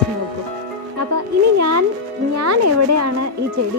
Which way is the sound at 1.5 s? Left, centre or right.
Right.